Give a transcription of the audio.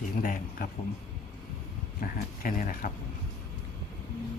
สีแดงครับผม นะฮะแค่นี้แหละครับผม